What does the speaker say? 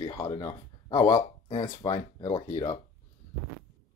Be hot enough. Oh well, that's fine. It'll heat up.